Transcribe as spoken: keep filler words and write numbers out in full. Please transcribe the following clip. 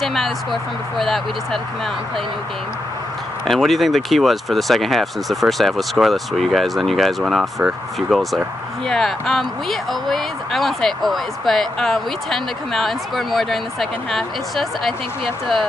Didn't matter the score from before that, we just had to come out and play a new game. And what do you think the key was for the second half, since the first half was scoreless for you guys, then you guys went off for a few goals there? Yeah, um, we always, I won't say always, but um, we tend to come out and score more during the second half. It's just I think we have to